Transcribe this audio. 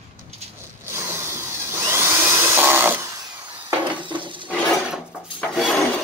(no speech)